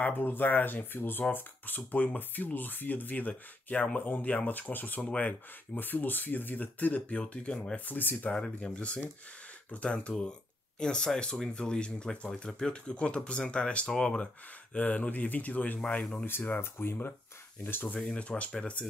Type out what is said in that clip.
Abordagem filosófica que pressupõe uma filosofia de vida, onde há uma desconstrução do ego e uma filosofia de vida terapêutica, não é? Felicitária, digamos assim. Portanto, Ensaio sobre Individualismo Intelectual e Terapêutico. Eu conto apresentar esta obra no dia 22 de maio na Universidade de Coimbra. Ainda estou à espera.